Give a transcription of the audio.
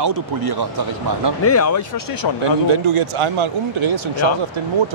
Autopolierer, sag ich mal. Ne? Nee, aber ich verstehe schon. Wenn du jetzt einmal umdrehst und schaust auf den Motor,